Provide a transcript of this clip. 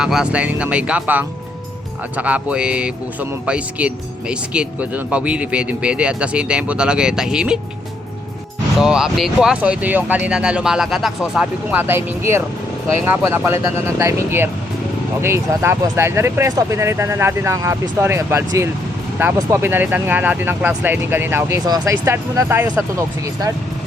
Clutch lining na may gapang. At saka po eh, kung gusto mong pa-skid, may skid. Kung gusto mong pa-wheelie, pwede pwede. At the same time po talaga eh, tahimik. So update po ah. So ito yung kanina na lumalagatak. So sabi ko nga timing gear. So yun nga po, napalitan na ng timing gear. Okay, so tapos dahil na-refresh to, pinalitan na natin ang piston ring at valve seal. Tapos po pinalitan nga natin ang clutch lining kanina. Okay, so sa start muna tayo sa tunog. Sige, start.